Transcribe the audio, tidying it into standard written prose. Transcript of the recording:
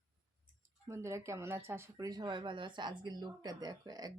বন্ধুরা কেমন আছে? আশা করি সবাই ভালো আছে। আজকের লুকটা দেখো।